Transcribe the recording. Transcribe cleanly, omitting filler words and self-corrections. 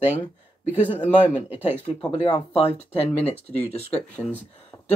thing, because at the moment it takes me probably around 5 to 10 minutes to do descriptions,